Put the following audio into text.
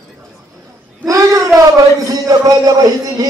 Nigira inama yo gusinda kwa Nyabahizi.